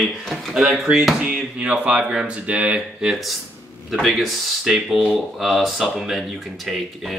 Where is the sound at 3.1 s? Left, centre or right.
Centre.